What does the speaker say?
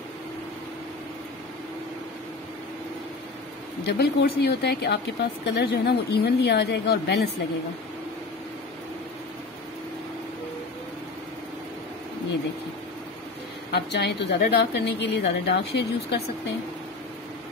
Double coat से ये होता है कि आपके पास कलर जो है ना वो इवनली आ जाएगा और बैलेंस लगेगा। ये देखिए, आप चाहें तो ज़्यादा डार्क करने के लिए ज़्यादा dark shade use कर सकते हैं।